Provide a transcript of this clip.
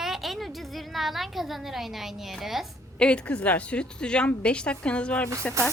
En ucuz ürünü alan kazanır oyunu oynuyoruz. Evet kızlar, süre tutacağım. 5 dakikanız var bu sefer.